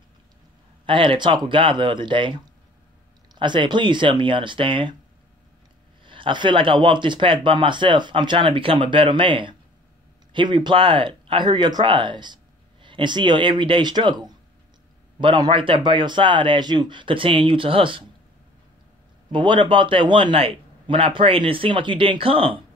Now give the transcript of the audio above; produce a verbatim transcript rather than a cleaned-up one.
I had a talk with God the other day. I said, please help me understand. I feel like I walk this path by myself. I'm trying to become a better man. He replied, I hear your cries and see your everyday struggle, but I'm right there by your side as you continue to hustle. But what about that one night when I prayed and it seemed like you didn't come?